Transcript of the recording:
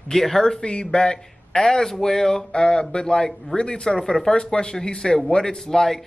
Get her feedback as well. But like really, so for the first question, he said what it's like.